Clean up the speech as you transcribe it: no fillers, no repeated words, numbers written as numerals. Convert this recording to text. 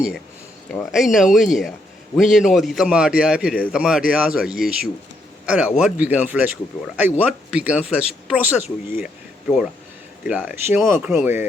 ညာဉ်နော်အဲ့နာမ်ဝိညာဉ်ဟာဝိညာဉ်တော်ဒီသမ္မာတရားဖြစ်တယ်သမ္မာတရားဆိုတာယေရှုအဲ့ဒါ Word become flesh ကိုပြောတာ။အဲ့ Word become flesh process ကိုရေးတာပြောတာဒီလားရှင်ယောဟန်ခရစ်ဝင်။